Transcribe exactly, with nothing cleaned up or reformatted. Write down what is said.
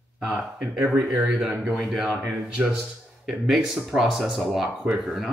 uh, in every area that I'm going down, and it just, it makes the process a lot quicker. Now,